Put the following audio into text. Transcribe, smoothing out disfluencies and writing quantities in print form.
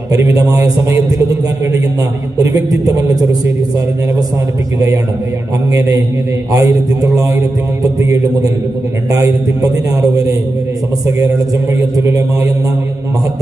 പരിമിതമായ സമയത്തിൽ ഒതുക്കാൻ കഴിയുന്ന ഒരു വ്യക്തിത്വമല്ല ചെറുശ്ശേരി ഉസ്താദ്. ഞാൻ അവസാനിപ്പിക്കുകയാണ്. അങ്ങനെ 1937 മുതൽ 2016 വരെ സമസ്ത കേരള ജംഇയ്യത്തുൽ ഉലമ എന്ന.